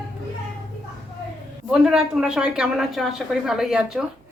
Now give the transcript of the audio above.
বন্ধুরা, তোমরা সবাই কেমন আছো? আশা করি ভালোই আছো।